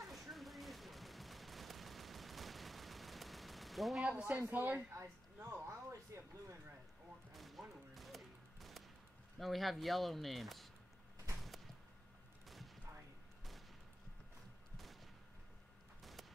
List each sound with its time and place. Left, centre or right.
0.0 s fusillade: centre
4.1 s speech: centre
4.9 s a sound: right
7.3 s fusillade: centre
9.4 s speech: centre
11.4 s a sound: centre
13.4 s fusillade: centre
14.8 s gunshot: centre
16.0 s a sound: centre